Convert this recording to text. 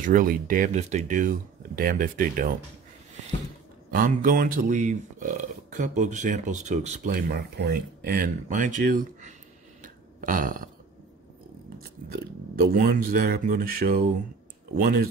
Really damned if they do, damned if they don't. I'm going to leave a couple examples to explain my point, and mind you, the ones that I'm going to show, one